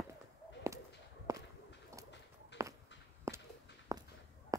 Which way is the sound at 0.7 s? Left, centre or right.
Centre.